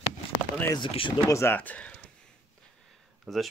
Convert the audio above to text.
Na nézzük is a dobozát. Ez egy